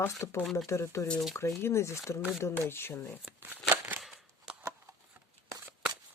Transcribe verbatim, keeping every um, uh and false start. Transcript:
Наступом на територію України зі сторони Донеччини.